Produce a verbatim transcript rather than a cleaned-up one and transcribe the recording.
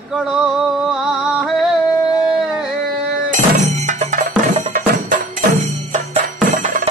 هڪڙو آهي.